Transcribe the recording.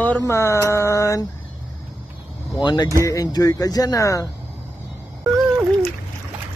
Norman! Mukhang nag-i-enjoy ka dyan ah.